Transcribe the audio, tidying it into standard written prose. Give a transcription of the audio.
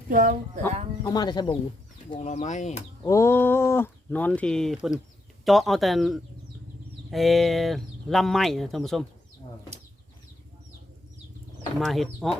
เอามาแต่ใช้บงนี่ บงหน่อไม้. โอ้ หนอนที่เพิ่นเจาะเอาแต่ลำไม้นะท่านผู้ชม มาเฮ็ดเอ้อ